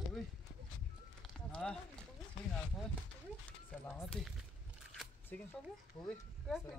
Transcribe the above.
خوبی؟ ها؟ چه حرفا؟ سلامتی. چه خوبی؟ خوبی؟